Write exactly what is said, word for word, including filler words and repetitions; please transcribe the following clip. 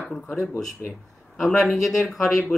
ঠাকুর ঘরে বসবে। আমরা নিজেদের ঘরে।